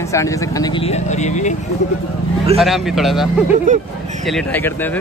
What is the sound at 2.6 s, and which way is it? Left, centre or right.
A man's voice, centre.